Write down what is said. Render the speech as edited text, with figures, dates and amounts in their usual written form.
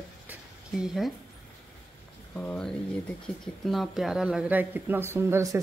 की है। और ये देखिए कितना प्यारा लग रहा है, कितना सुंदर से।